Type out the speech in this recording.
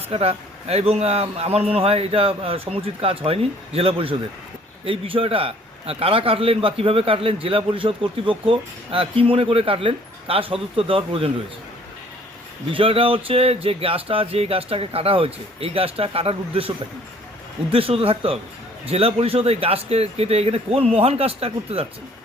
কাটা এবং আমার মনে হয় এটা সমুচিত কাজ হয়নি জেলা পরিষদের। এই বিষয়টা কারা কাটলেন বা কীভাবে কাটলেন, জেলা পরিষদ কর্তৃপক্ষ কি মনে করে কাটলেন, তার সদুত্তর দেওয়ার প্রয়োজন রয়েছে। বিষয়টা হচ্ছে যে গাছটাকে কাটা হয়েছে, এই গাছটা কাটার উদ্দেশ্যটা কী? উদ্দেশ্য তো থাকতে হবে। জেলা পরিষদ এই গাছকে কেটে এখানে কোন মহান কাজটা করতে যাচ্ছেন?